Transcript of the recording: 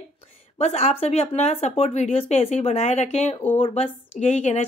बस आप सभी अपना सपोर्ट वीडियोस पे ऐसे ही बनाए रखें और बस यही कहना।